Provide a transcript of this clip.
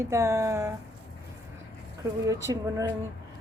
그리고 이 친구는